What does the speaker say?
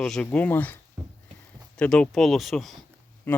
Тоже гума. Ти дав полосу.